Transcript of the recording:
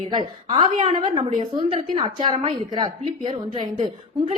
ஆவியானவர் நம்முடைய சுதந்திரத்தின் அச்சாரமாய் இருக்கிறார். பிலிப்பியர் 1:5. உங்களை.